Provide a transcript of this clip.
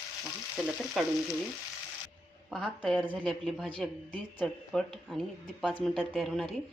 पहा, चला तर काढून घेऊया. पहा, तयार झाली आपली भाजी, अगदी चटपट आणि अगदी 5 मिनिटात तयार होणारी.